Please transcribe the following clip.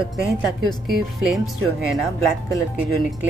सकते हैं ताकि उसकी फ्लेम्स जो है ना ब्लैक कलर के जो निकले।